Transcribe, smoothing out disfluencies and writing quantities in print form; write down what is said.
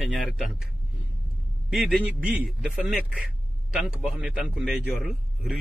Ñaari tànk bii dañu, bii dafa nekk tànk boo xam ne tànku ndeyjoor la.